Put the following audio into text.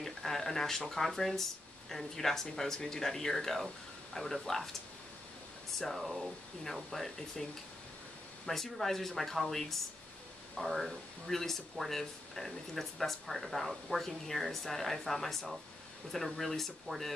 At a national conference, and if you'd asked me if I was going to do that a year ago, I would have laughed. So, but I think my supervisors and my colleagues are really supportive, and I think that's the best part about working here is that I found myself within a really supportive